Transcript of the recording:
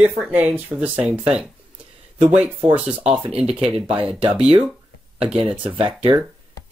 Different names for the same thing. The weight force is often indicated by a W. Again, it's a vector.